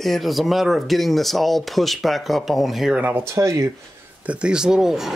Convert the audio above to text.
It is a matter of getting this all pushed back up on here, and I will tell you that these little